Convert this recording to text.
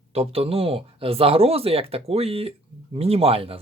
Тобто, ну, загрози як такої мінімальна.